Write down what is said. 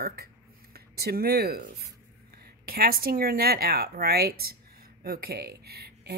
To move. Casting your net out, right? Okay.